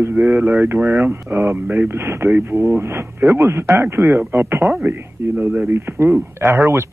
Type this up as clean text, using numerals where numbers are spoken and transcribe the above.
Was there, Larry Graham, Mavis Staples. It was actually a party, you know, that he threw. I heard it was